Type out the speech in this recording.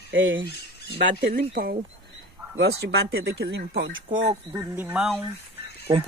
É, bater limpol. Gosto de bater daquele limpol de coco, do limão. Como